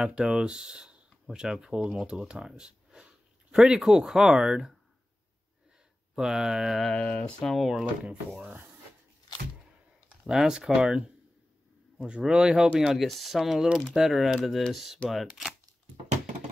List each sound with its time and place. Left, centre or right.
0.0 s speech: centre
6.1 s speech: centre
6.9 s speech: centre
7.4 s speech: centre
7.7 s speech: centre
10.0 s speech: centre